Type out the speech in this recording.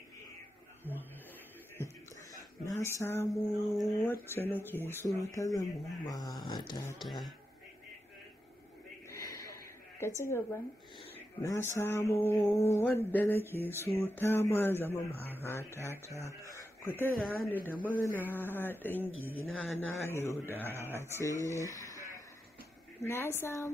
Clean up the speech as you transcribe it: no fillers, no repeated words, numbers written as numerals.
Na samo wacce nake so ta zamo matata. Ka ci gaba. Na samo wadda nake so ta ma zama matata. Ku taya ni da murna dangina na yau dace. Na samu.